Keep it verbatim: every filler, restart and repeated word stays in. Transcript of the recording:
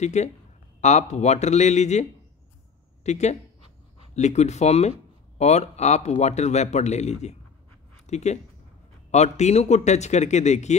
ठीक है, आप वाटर ले लीजिए, ठीक है, लिक्विड फॉर्म में, और आप वाटर वेपर ले लीजिए, ठीक है, और तीनों को टच करके देखिए।